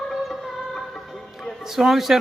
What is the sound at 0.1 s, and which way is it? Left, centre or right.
Music, centre.